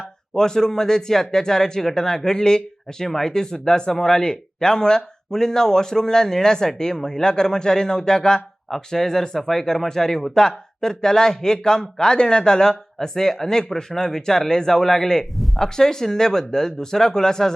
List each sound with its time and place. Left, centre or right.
0.3 s speech: centre